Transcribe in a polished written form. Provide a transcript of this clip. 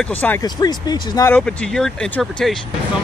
Sign, because free speech is not open to your interpretation.